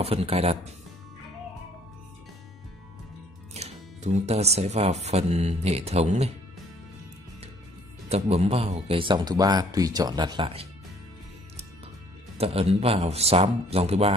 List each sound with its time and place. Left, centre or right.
0.0 s speech: centre
3.5 s speech: right
8.1 s speech: right
12.4 s speech: centre